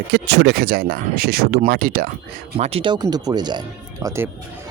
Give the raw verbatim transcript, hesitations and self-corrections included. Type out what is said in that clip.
কিচ্ছু রেখে যায় না, সে শুধু মাটিটা, মাটিটাও কিন্তু পুড়ে যায়। অতএব।